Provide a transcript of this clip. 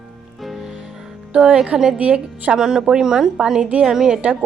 তো এখানে দিয়ে সামান্য পরিমাণ পানি দিয়ে আমি এটা